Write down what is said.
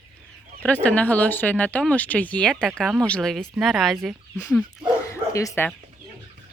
Просто наголошую на тому, що є така можливість наразі. І все.